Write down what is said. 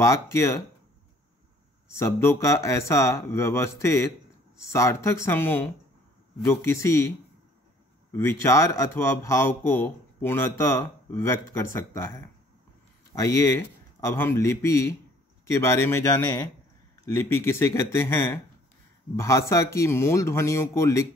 वाक्य शब्दों का ऐसा व्यवस्थित सार्थक समूह जो किसी विचार अथवा भाव को पूर्णतः व्यक्त कर सकता है। आइए अब हम लिपि के बारे में जानें। लिपि किसे कहते हैं? भाषा की मूल ध्वनियों को लिख।